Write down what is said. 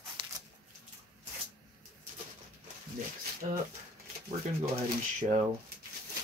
Next up, we're going to go ahead and show